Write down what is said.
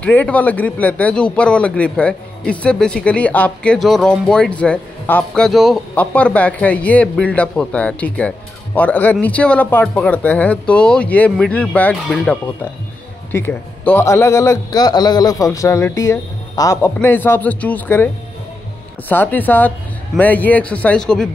Straight वाला grip लेते हैं, जो ऊपर वाला ग्रिप है, इससे बेसिकली आपके जो रोम्बॉइड्स है, आपका जो अपर बैक है, ये बिल्डअप होता है, ठीक है। और अगर नीचे वाला पार्ट पकड़ते हैं तो ये middle back buildup होता है, ठीक है। तो अलग अलग का अलग अलग फंक्शनैलिटी है, आप अपने हिसाब से चूज़ करें। साथ ही साथ मैं ये एक्सरसाइज को भी